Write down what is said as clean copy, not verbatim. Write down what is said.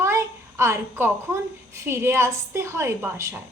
হয় আর কখন ফিরে আসতে হয় বাসায়।